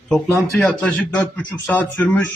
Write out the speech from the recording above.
Toplantı yaklaşık 4,5 saat sürmüş.